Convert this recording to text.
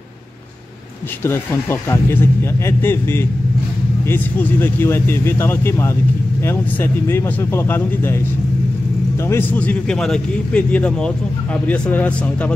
Deixa o telefone tocar aqui. Esse aqui é ETV. Esse fusível aqui, o ETV, estava queimado aqui. É um de 7,5, mas foi colocado um de 10. Então esse fusível queimado aqui impedia da moto abrir a aceleração. E estava